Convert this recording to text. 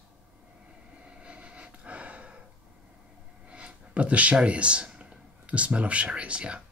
But the cherries, the smell of cherries, yeah.